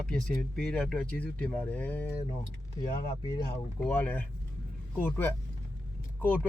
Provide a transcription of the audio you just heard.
ပြင်ဆင်ပေးတဲ့အတွက် ကျေးဇူးတင်ပါတယ်နော်။ ဘုရားကပေးတဲ့ဟာကို ကိုယ်ကလည်း ကိုယ့်အတွက်